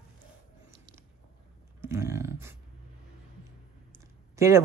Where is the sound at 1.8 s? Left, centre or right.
Centre.